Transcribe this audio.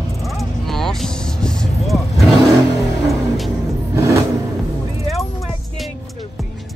Nossa. Ó. O Uriel não é gangster, filho.